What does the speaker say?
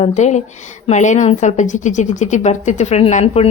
ಅಂತೇಳಿ ಮಳೆನೂ ಒಂದು ಸ್ವಲ್ಪ ಜಿಟಿ ಜಿಟಿ ಜಿಟಿ ಬರ್ತಿತ್ತು ಫ್ರೆಂಡ್. ನನ್ನ ಪುಣ್ಯ.